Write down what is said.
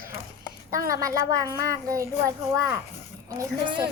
ต้องระมัดระวังมากเลยด้วย เพราะว่าอันนี้คือเศษ